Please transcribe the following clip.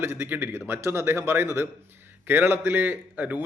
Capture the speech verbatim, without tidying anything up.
ചിന്തിക്കേണ്ടിയിരിക്കുന്നു. മറ്റൊന്ന് അദ്ദേഹം പറയുന്നത് കേരളത്തിലെ.